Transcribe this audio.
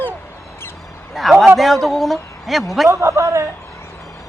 અવાજ નહીં આવતો કોકનો? અહીંયા ભૂભાઈ. ઓ બાપા રે.